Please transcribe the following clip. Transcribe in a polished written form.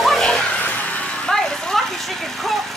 Mate, it's lucky she can cook.